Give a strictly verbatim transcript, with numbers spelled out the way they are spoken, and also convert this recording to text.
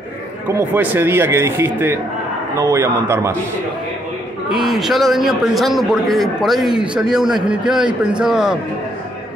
¿Cómo fue ese día que dijiste, no voy a montar más? Y ya la venía pensando porque por ahí salía una jineteada y pensaba,